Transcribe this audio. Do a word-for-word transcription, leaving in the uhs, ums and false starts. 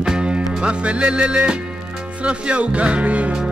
Mafelelele srafia ukami.